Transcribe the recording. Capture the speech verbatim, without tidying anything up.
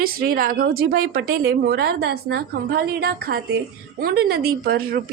શ્રી રાઘવજીભાઈ પટેલે મોરારદાસના ખંભાલીડા ખાતે ઊંડ નદી પર રૂપિયા.